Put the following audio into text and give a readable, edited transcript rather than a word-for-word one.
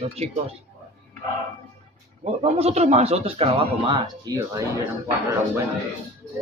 Los chicos. Vamos otro más, otro escarabajo más, tío. Ahí eran cuatro, eran buenos.